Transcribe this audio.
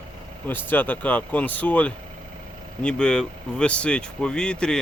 Ось ця така консоль, ніби висить в повітрі.